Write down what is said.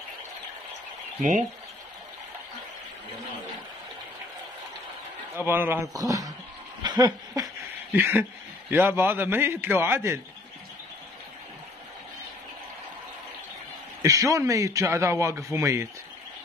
مو؟ يابا أنا راح اتخاف. يابا هذا ميت لو عدل. شلون ميت هذا واقف وميت؟